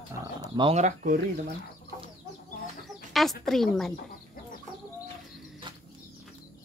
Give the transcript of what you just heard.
Mau ngerah gori, teman. Estriman.